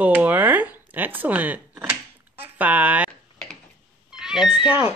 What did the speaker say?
4. Excellent. 5. Let's count.